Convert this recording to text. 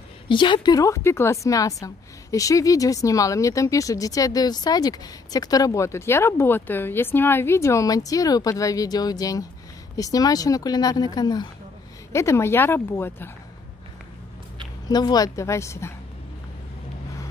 Я пирог пекла с мясом. Еще и видео снимала. Мне там пишут, детей отдают в садик те, кто работает. Я работаю. Я снимаю видео, монтирую по 2 видео в день. И снимаю еще на кулинарный канал. Это моя работа. Ну вот, давай сюда.